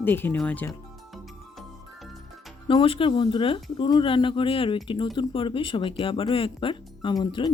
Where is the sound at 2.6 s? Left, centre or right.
Centre.